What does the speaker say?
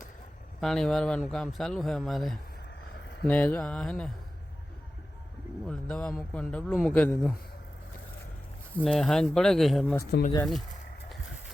પાણી વારવાનું કામ ચાલુ છે અમારે. ને જો આ હે ને દવા મૂકવાનું ડબલું મૂકી દીધું ને હાંજ પડે ગઈ છે મસ્ત મજાની.